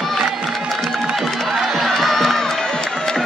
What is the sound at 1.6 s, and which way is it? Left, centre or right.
Crowd, centre.